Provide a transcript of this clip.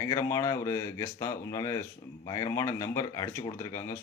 பயங்கரமான ஒரு கெஸ் தான். உண்மையிலே பயங்கரமான நம்பர் அடித்து கொடுத்துருக்காங்க.